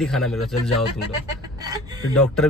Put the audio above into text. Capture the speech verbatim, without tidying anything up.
दिखाना मेरे को, चल जाओ तुम लोग। फिर डॉक्टर।